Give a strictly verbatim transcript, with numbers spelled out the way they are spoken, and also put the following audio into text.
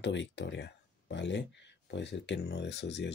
Victoria, ¿vale? Puede ser que en uno de esos días.